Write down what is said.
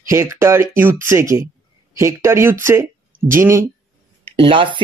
Hectare ইউৎসেকে। Hectare ইউৎসে যিনি last